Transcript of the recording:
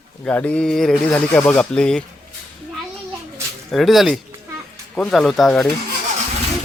गाडी रेडी झाली काय बघ आपली. रेडी झाली? कोण चालवता गाडी?